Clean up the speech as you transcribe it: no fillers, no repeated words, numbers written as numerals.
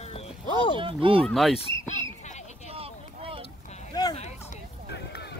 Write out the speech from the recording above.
Ooh, nice.